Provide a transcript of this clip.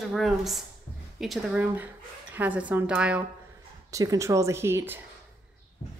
The rooms. Each of the room has its own dial to control the heat.